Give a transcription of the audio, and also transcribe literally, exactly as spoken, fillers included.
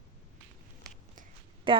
त्या.